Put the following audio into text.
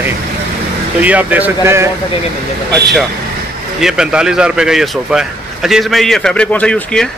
तो ये आप देख सकते हैं। अच्छा, ये 45,000 रुपये का ये सोफ़ा है। अच्छा, इसमें ये फैब्रिक कौन सा यूज़ किया है?